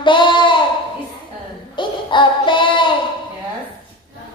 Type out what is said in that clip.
Pen. It's a pen. Yes.